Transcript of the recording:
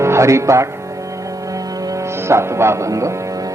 हरिपाठ सातवा अभंग.